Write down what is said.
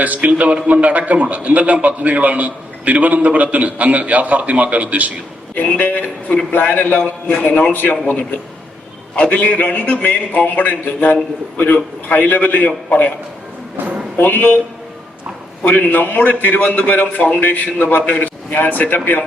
Skill development അടക്കമുള്ള എന്തെല്ലാം പദ്ധതികളാണ് തിരുവനന്തപുരത്തിന് അങ്ങ് യാഥാർത്ഥ്യമാക്കാൻ ഉദ്ദേശിക്കുന്നത്? എന്റെ ഒരു പ്ലാൻ എല്ലാം ഞാൻ അനൗൺസ് ചെയ്യാൻ പോകുന്നുണ്ട്. അതിൽ രണ്ട് മെയിൻ കോമ്പണന്റ് ഞാൻ ഒരു ഹൈ ലെവലിൽ ഞാൻ പറയാം. ഒന്ന്, ഒരു നമ്മുടെ തിരുവനന്തപുരം ഫൗണ്ടേഷൻ എന്ന് പറഞ്ഞ ഒരു ഞാൻ സെറ്റപ്പ് ചെയ്യാൻ.